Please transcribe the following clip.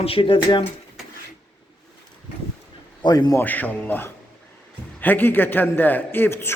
Tanış edəcəm. Ay maşallah. Həqiqətən də ev.